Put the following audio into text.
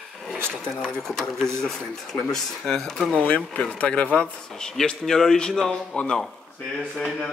Este não tem nada a ver com o para-brisas da frente, lembras-te? Então não lembro, Pedro, está gravado. E este dinheiro original, ou não? Sim, sim, ainda.